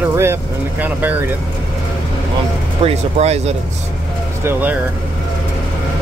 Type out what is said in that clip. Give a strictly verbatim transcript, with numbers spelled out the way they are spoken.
Her rip and it kind of buried it. I'm pretty surprised that it's still there.